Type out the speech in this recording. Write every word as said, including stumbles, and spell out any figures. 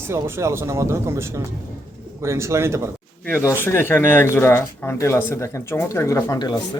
অবশ্যই আলোচনার মাধ্যমে কম বেশি করে ইনশাল্লাহ নিতে পারবে। প্রিয় দর্শক, এখানে এক জোড়া ফান্টেল আছে, দেখেন চমৎকার এক জোড়া ফান্টেল আছে।